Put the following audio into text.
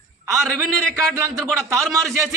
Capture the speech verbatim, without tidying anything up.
ఆ రెవెన్యూ రికార్డులంతా కూడా తారుమారు చేసి.